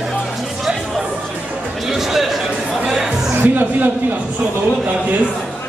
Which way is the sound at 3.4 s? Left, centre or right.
Right.